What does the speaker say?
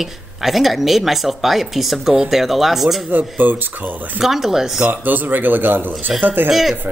I think I made myself buy a piece of gold there the last... What are the boats called? Gondolas. Those are regular gondolas. I thought they had different.